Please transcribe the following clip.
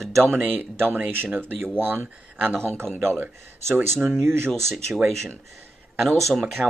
The domination of the yuan and the Hong Kong dollar. So it's an unusual situation. And also Macau.